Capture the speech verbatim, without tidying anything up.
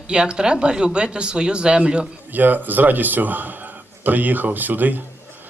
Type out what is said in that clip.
Як треба любити свою землю. Я з радістю приїхав сюди.